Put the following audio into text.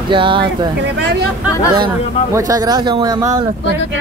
Ya está. Que le vaya bien. Bueno, muchas gracias, muy amable.